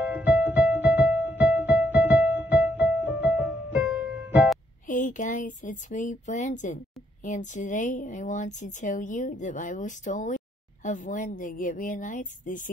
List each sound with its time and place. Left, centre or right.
0.0 s music: centre
4.8 s speech: left